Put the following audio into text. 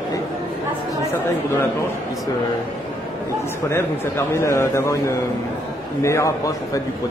Qui s'intègre dans la planche et qui se relève, donc ça permet d'avoir une meilleure approche en fait du produit.